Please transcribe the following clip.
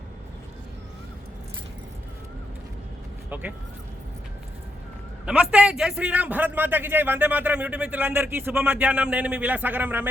Okay, నమస్తే, జై శ్రీరామ్, భరత్ మాతాకి జై, వందే మాతరం. యూట్యూబ్ మిత్రులందరికీ శుభ మధ్యాహ్నం. నేను మీ విలాసాగరం రమేష్.